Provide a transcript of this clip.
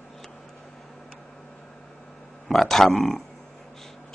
มาทำ